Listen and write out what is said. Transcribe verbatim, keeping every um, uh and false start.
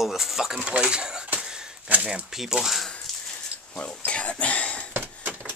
Over the fucking place. Goddamn people. Little cat.